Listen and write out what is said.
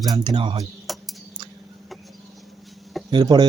গ্রান্তি নেওয়া হয়। এরপরে।